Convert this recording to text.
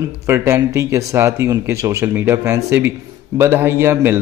Fraternity के साथ ही उनके social media fans से भी बधाइयां मिल।